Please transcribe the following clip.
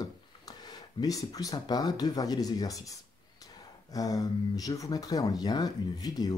Mais c'est plus sympa de varier les exercices. Je vous mettrai en lien une vidéo.